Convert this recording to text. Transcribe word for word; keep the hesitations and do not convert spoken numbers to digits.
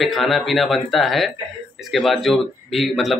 खाना पीना बनता है। इसके बाद जो भी मतलब।